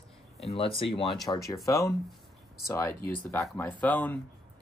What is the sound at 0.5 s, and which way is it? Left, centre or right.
Speech, left.